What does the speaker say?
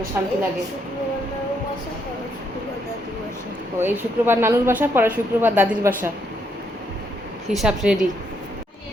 শান্তি লাগে। ও, এই শুক্রবার নানুর বাসা, পরের শুক্রবার দাদির বাসা, হিসাব রেডি।